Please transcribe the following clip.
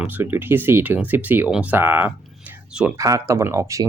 ำสุดอยู่ที่ 4-14 องศา ส่วนภาคตะวันออกเฉียง